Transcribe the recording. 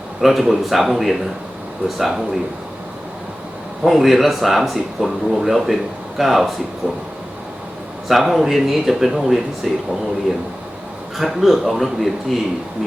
เราจะเปิดอยู่3ห้องเรียนนะเปิด3ห้องเรียน ห้องเรียนละ30คนรวมแล้วเป็น90คน3ห้องเรียนนี้จะเป็นห้องเรียนพิเศษของโรงเรียน คัดเลือกเอานักเรียนที่มี